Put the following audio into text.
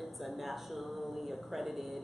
It's a nationally accredited